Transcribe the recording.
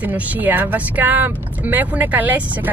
Στην ουσία, βασικά με έχουν καλέσει σε